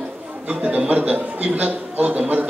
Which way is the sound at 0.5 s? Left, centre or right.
Right.